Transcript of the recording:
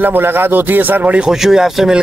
मुलाकात होती है सर, बड़ी खुशी हुई आपसे मिल।